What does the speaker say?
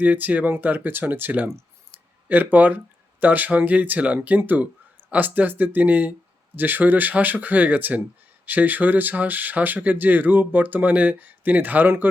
দিয়েছি এবং তার পেছনে ছিলাম। এরপর তার সঙ্গেই ছিলাম। কিন্তু আস্তে আস্তে তিনি যে স্বৈর শাসক হয়ে গেছেন, সেই স্বৈর শাসকের যে রূপ বর্তমানে তিনি ধারণ।